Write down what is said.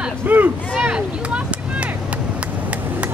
Move! Sarah, you lost your mark.